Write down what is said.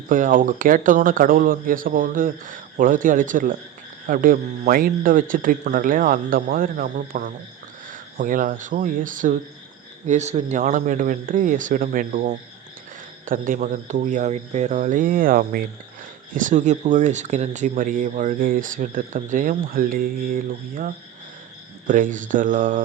இப்போ அவங்க கேட்டதோட கடவுள் வந்து ஏசப்பா வந்து உலகத்தையும் அழிச்சிடல, அப்படியே மைண்டை வச்சு ட்ரீட் பண்ணார் இல்லையா, அந்த மாதிரி நாமளும் பண்ணணும். ஓகேங்களா? ஸோ இயேசுவின் ஞானம் வேண்டும் என்று இயேசுவிடம் வேண்டுவோம். தந்தை மகன் தூயாவின் பெயராலே ஆமேன். இயேசுக்கே புகழ், இயேசுக்கே நன்றி. மரியே வாழ்க. இயேசுவின் ரத்தம் ஜெயம். ஹல்லேலூயா. Praise the Lord.